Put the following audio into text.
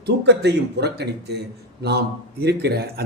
தூக்கத்தையும் புறக்கணித்து நாம் இருக்கிற.